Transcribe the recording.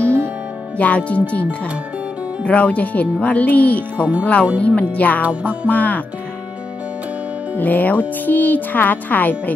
ยาวจริงๆค่ะ เราจะเห็นว่าลี่ของเรานี้มันยาวมากๆค่ะ แล้วที่ท้าทายไป